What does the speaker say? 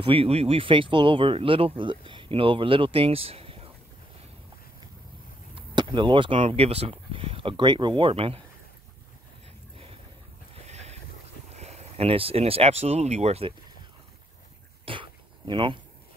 If we faithful over little, you know, over little things, the Lord's going to give us a great reward, man. And it's absolutely worth it. You know?